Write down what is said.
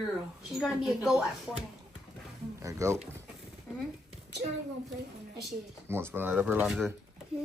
She's gonna be a goat at Fortnite. A goat? Mm-hmm. She's not even gonna play Fortnite. Yes, she is. You want to spend the night up here, Lonnie?